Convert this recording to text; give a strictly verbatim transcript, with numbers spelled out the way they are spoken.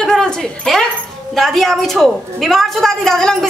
भेल छै। हे दादी आबै छौ, बीमार छौ दादी, दादी लग।